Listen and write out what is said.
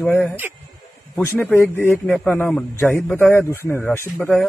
है। पूछने पे एक ने अपना नाम जाहिद बताया, दूसरे ने राशिद बताया।